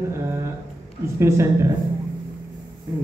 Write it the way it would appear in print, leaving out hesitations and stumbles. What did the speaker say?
Space Center.